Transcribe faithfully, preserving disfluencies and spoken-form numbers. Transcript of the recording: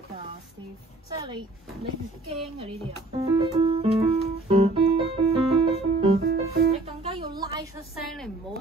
㗎，Steve，即係你你越驚嘅呢啲啊，你更加要拉出聲，你唔好。